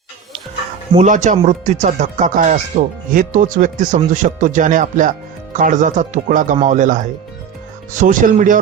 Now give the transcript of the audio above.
मुलाच्या मृत्यूचा धक्का काय असतो हे तोच व्यक्ती समजू शकतो ज्याने आपल्या काळजाचा तुकडा गमावलेला आहे. सोशल मीडियावर.